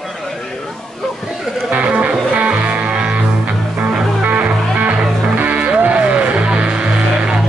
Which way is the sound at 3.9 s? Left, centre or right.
Right.